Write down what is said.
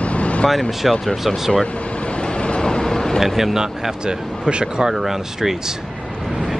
Find him a shelter of some sort and him not have to push a cart around the streets.